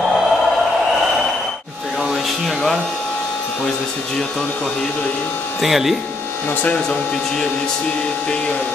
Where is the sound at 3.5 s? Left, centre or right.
Centre.